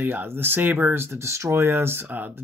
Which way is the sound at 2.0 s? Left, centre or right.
Right.